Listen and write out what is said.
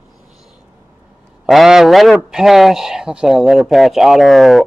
Letter patch. Looks like a letter patch auto.